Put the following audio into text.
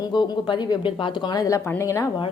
உங்கள் பதிவு எப்படி பார்த்துக்கோங்க. இதெல்லாம் பண்ணிங்கன்னா.